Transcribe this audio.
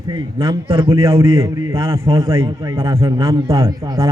নাম তার বলি আউরিয়ে তারা সহজাই তারা নাম তার।